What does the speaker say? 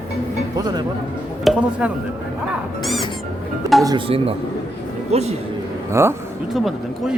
도전해봐라. 코너 세하는데. 꼬실 수 있나? 꽃이지. 어? 유튜버한테 낸 꽃이.